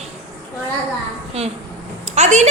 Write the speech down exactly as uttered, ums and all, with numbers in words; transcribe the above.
മുളകാ. ഉം. അതിന്.